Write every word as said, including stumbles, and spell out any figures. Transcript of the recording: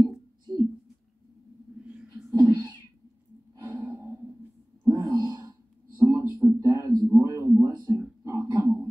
See. Well, so much for Dad's royal blessing. Oh, come on.